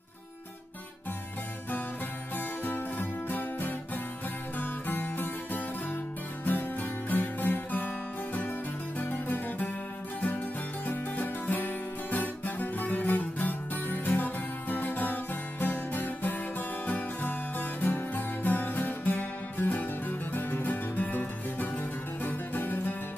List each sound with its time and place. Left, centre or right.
2.3 s music: left
9.0 s music: left
10.9 s music: left